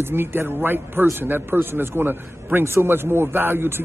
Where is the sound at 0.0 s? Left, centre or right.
Right.